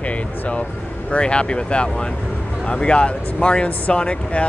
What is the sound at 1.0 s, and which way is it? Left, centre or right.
Speech, left.